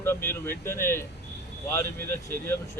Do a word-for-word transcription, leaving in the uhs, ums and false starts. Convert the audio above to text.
మీరు వెంటనే వారి మీద చర్యలు.